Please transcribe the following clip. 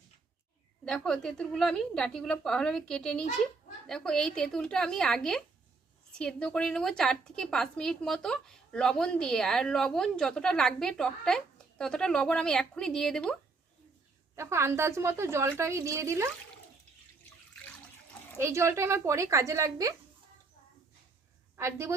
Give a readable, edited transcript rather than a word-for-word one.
দেখো তেঁতুলগুলো আমি ডাঁটিগুলো ভালোভাবে কেটে নিয়েছি। দেখো এই তেঁতুলটা আমি আগে সেদ্ধ করে নেবো 4 থেকে 5 মিনিট মতো লবণ দিয়ে। আর লবণ যতটা লাগবে টকটায় ততটা লবণ আমি এক্ষুনি দিয়ে দেবো। দেখো আন্দাজ মতো জলটা আমি দিয়ে দিলাম। এই জলটা আমার পরে কাজে লাগবে। আর দেবো।